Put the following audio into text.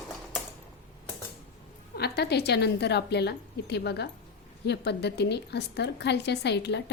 आता त्याच्यानंतर आपल्याला इथे बघा या पद्धतीने अस्तर खालच्या साईडला.